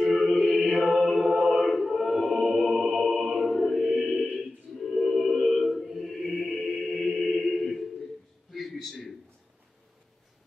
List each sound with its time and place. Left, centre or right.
0.0 s chant: centre
0.8 s mantra: centre
1.7 s music: centre
6.4 s choir: centre
8.5 s a sound: centre